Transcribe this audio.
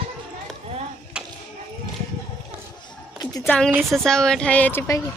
किती चांगली सजावट आहे याची पाहिजे.